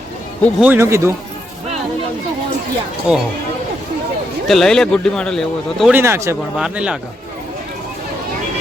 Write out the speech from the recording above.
હું એનું કીધું. ઓહો, તે લઈ લે, ગુડ્ડી માટે લેવું હોય તો. તોડી નાખશે પણ બહાર નહીં લાગે.